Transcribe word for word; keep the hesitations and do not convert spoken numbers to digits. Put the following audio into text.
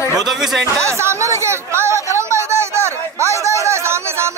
Both of you center. सामने देखिए भाई, करण भाई इधर इधर भाई इधर इधर सामने सामने।